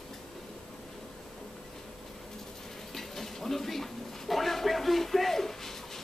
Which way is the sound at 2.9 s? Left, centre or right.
Centre.